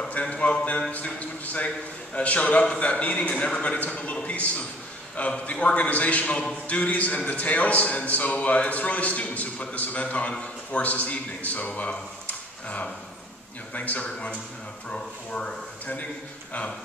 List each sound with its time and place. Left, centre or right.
0.1 s a man's voice: left